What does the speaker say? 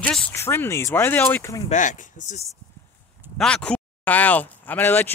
Just trim these. Why are they always coming back? This is not cool. Kyle, I'm gonna let you.